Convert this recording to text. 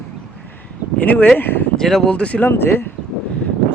Anyway, যেটা বলতেছিলাম যে।